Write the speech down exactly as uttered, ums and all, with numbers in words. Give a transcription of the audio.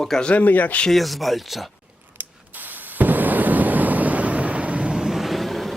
Pokażemy, jak się je zwalcza.